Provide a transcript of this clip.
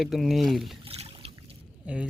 একদম নীল। এই।